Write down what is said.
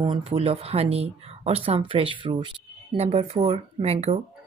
Spoonful of honey or some fresh fruits. Number 4. Mango.